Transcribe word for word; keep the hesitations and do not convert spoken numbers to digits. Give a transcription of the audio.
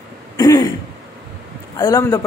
அது இல்லாமல் இந்த.